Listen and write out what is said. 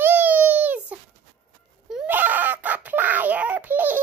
Please! Markiplier, please!